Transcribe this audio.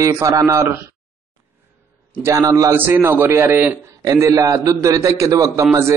foranor janor lalsi nogoríyaré endilla dúr dóri táikke dé woktór mazé.